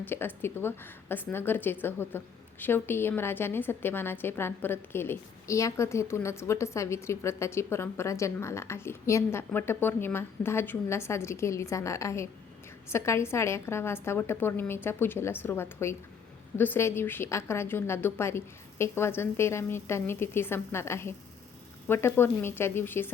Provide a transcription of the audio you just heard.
अस्तित्व असणं गरजेचं होतं. शेवटी यमराजाने सत्यवानाचे प्राण परत केले. या कथेतूनच वटसावित्री व्रताची परंपरा जन्माला आली. यंदा वटपौर्णिमा 10 जूनला साजरी केली जाणार आहे. सकाळी 11:30 वाजता वटपौर्णिमेच्या पूजेला सुरुवात होईल. दुसऱ्या दिवशी 11 जूनला दुपारी 1 वाजून 13 मिनिटांनी तिथी संपणार आहे. वटपौर्णिमेच्या दिवशी.